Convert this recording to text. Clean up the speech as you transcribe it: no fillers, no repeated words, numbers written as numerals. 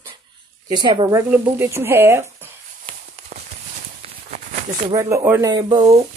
Just have a regular boot that you have. Just a regular ordinary boot.